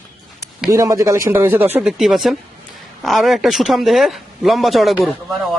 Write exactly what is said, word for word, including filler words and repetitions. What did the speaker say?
দুই নাম্বার যে কালেকশনটা রয়েছে দর্শক দেখতেই পাচ্ছেন, আরো একটা সুঠাম দেহে লম্বা চওড়া গরু। একেবারে।